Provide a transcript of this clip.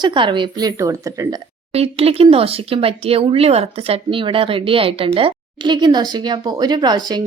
കറിവേപ്പില ഇട്ട് കൊടുത്തിട്ടുണ്ട്. ഇഡ്ഡലിക്കും ദോശയ്ക്കും പറ്റിയ ഉള്ളി വറുത്ത ചട്നി ഇവിടെ റെഡി ആയിട്ടുണ്ട്. ഇഡ്ഡലിക്കും ദോശയ്ക്കും അപ്പോൾ ഒരു പ്രാവശ്യം.